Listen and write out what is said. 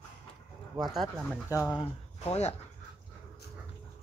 Qua Tết là mình cho phối ạ.